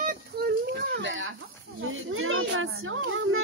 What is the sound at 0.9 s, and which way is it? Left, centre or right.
A child's voice, right.